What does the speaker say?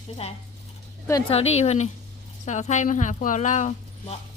ไม่ใช่ เพื่อนสาวดีเพื่อนนี่สาวไทยมาหาผัวเรา บ่